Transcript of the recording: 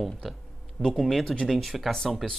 Documento de identificação pessoal.